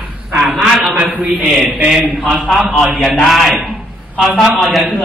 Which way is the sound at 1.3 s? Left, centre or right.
Centre.